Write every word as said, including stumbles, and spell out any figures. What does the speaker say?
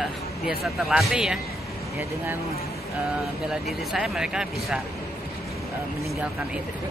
Biasa terlatih ya, ya dengan uh, bela diri saya mereka bisa uh, meninggalkan itu.